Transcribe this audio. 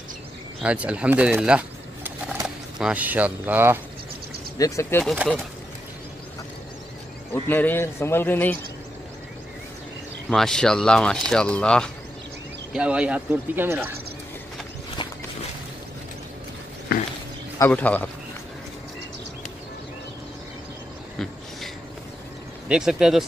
आज अल्हम्दुलिल्लाह माशाअल्लाह। देख सकते हैं दोस्तों, उठ नहीं रही, संभल रही नहीं। माशाअल्लाह माशाअल्लाह। क्या भाई हाथ तोड़ती क्या मेरा? अब उठाओ आप। देख सकते हैं दोस्तों।